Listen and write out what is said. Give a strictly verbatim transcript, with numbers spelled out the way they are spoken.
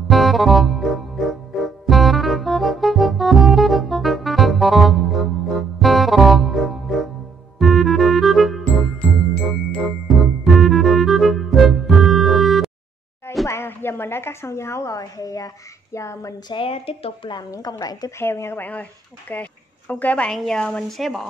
Các bạn, giờ mình đã cắt xong dưa hấu rồi thì giờ mình sẽ tiếp tục làm những công đoạn tiếp theo nha các bạn ơi. Ok. Ok bạn, giờ mình sẽ bỏ.